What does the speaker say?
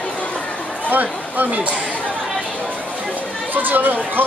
はい、アミ。そっちダメよ。